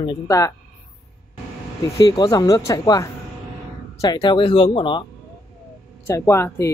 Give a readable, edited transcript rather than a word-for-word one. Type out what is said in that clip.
Nhà chúng ta thì khi có dòng nước chạy qua, chạy theo cái hướng của nó chạy qua thì.